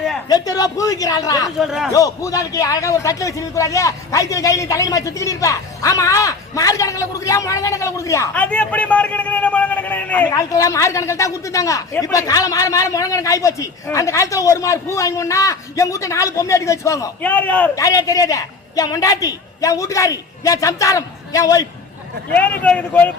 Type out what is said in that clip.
தெரு தெருவா பூ விற்கிறாள்ரா. எப்படி சொல்ற? யோ, பூ தான் விற்கிற, அழகா ஒரு தட்டுல வச்சு நிற்க கூடாது. கைத்துல கையில தலையில மாதிரி சுத்திக்கிட்டு இருப்ப. ஆமா, மாறு கணக்குல குடுக்குறியா, முழ கணக்குல குடுக்குறியா? அது எப்படி மார்க் கணக்குற, என்ன முழம் கணக்குற? அந்த காலத்துல மாறு கணக்கில் தான் கொடுத்துருந்தாங்க. இப்ப காலம் மாற மாற முழங்கணக்கு ஆகி போச்சு. அந்த காலத்துல ஒரு மாறு பூ வாங்கணும்னா எங்க வீட்டு நாலு பொம்மையாட்டிக்கு வச்சுக்கோங்க. யார் யார்? யார் யார் தெரியாது? என் மொண்டாட்டி, என் வீட்டுக்காரி, என் சம்சாரம், என் ஒய்ஃப். ஏறி போகுது கோழி.